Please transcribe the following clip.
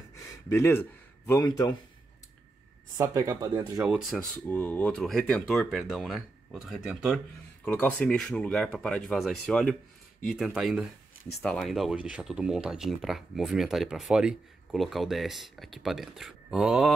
Beleza? Vamos então sapecar para dentro já o outro sensor, o outro retentor, perdão, né? Outro retentor. Colocar o semi-eixo no lugar para parar de vazar esse óleo e tentar ainda instalar ainda hoje, deixar tudo montadinho para movimentar ele para fora e colocar o DS aqui para dentro. Ó,